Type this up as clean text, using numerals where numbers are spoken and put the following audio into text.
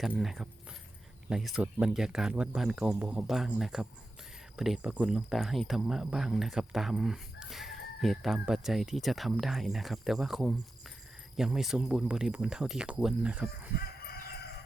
กันนะครับ ไลฟ์สดบรรยากาศวัดบ้านเก่าบ่อบ้างนะครับ พระเดชพระคุณหลวงตาให้ธรรมะบ้างนะครับ ตาม เหตุตามปัจจัยที่จะทำได้นะครับ แต่ว่าคง ยังไม่สมบูรณ์บริบูรณ์เท่าที่ควรนะครับ